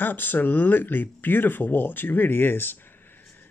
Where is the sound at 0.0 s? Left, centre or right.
Left.